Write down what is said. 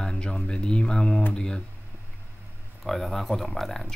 انجام بدیم، اما دیگه قاعدتا خودمون باید انجام.